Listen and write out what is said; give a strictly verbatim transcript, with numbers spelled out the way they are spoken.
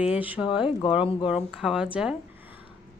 Fresh হয়, গরম গরম খাওয়া যায়।